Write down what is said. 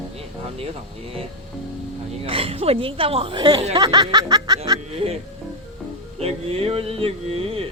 นี่ทำนิ้วสองนิ้วทำนี้ก่อน เหมือนยิงสมอง อย่างนี้อย่างนี้อย่างนี้ไม่ใช่อย่างนี้